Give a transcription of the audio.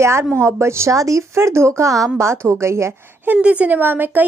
प्यार, मोहब्बत, शादी, फिर धोखा आम बात हो गई है। हिंदी सिनेमा में कई।